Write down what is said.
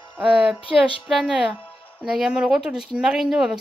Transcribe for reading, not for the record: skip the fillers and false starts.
Pioche, planeur. On a également le retour de skin Marino avec